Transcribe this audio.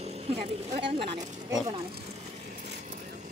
बनाने।